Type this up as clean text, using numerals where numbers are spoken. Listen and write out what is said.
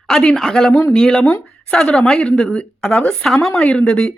அதன் அகலமும் நீளமும் சதுரமாய் இருந்தது, அதாவது சமமாய் இருந்தது.